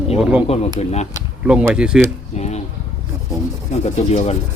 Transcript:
โอ้ ลง คนมาขึ้นนะ ลงไว้ซื่อ นะ ๆ ครับผม มันก็ตัวเดียวกัน